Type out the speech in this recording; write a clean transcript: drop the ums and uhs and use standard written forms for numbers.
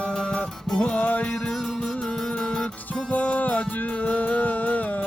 Bu ayrılık çok acı.